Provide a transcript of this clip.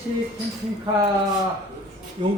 캠핑카.